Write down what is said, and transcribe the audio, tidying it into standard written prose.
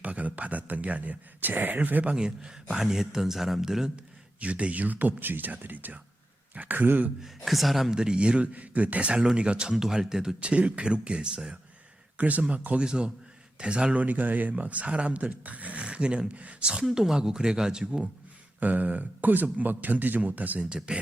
받았던 게 아니에요. 제일 훼방이 많이 했던 사람들은 유대 율법주의자들이죠. 그 사람들이 그 데살로니가 전도할 때도 제일 괴롭게 했어요. 그래서 막 거기서 데살로니가에 막 사람들 다 그냥 선동하고 그래가지고 거기서 막 견디지 못해서 이제.